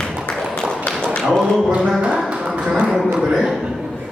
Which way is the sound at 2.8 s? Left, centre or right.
Right.